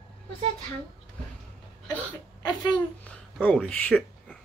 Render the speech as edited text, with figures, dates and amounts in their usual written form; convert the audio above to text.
What's that tank? A thing. Holy shit.